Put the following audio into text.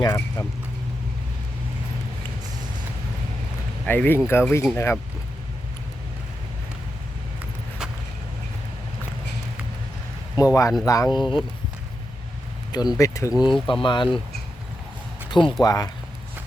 งามครับ ไอวิ่งก็วิ่งนะครับ เมื่อวานล้าง จนไปถึงประมาณ ทุ่มกว่า